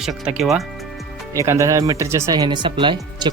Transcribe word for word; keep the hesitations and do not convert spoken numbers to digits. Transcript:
शकता किंवा एखाद्या मीटरच्या सहाय्याने सप्लाय चेक.